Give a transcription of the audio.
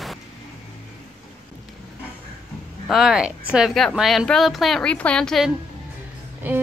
Alright, so I've got my umbrella plant replanted.